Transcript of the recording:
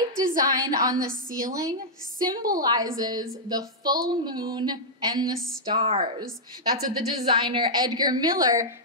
Design on the ceiling symbolizes the full moon and the stars. That's what the designer Edgar Miller